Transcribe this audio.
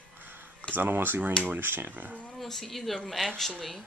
Because I don't want to see Randy Orton as champion. Well, I don't want to see either of them, actually.